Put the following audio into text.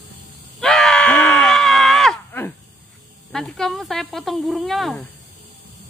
Nanti kamu saya potong burungnya mau.